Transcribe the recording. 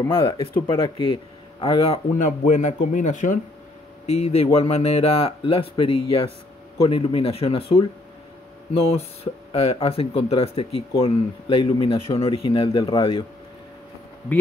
Esto para que haga una buena combinación, y de igual manera las perillas con iluminación azul nos hacen contraste aquí con la iluminación original del radio.